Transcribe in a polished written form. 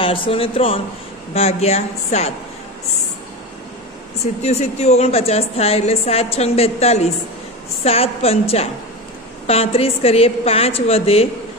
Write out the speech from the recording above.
403 ભાગ્યા 7. સિત્યુ સિત્યુ 49 થાય, એટલે 7 છંગ 42, 7 પંચા 35 કરીએ, 5 વધે.